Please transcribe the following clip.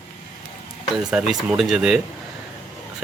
Service முடிஞ்சது.